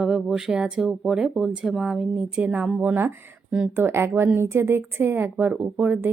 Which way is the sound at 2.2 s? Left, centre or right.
Centre.